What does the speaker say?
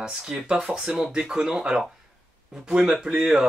Ce qui est pas forcément déconnant. Alors, vous pouvez m'appeler